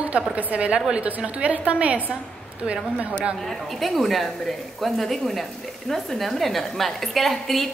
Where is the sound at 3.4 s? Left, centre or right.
Centre.